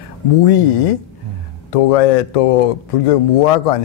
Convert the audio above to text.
무위, 도가의 또 불교 무아관.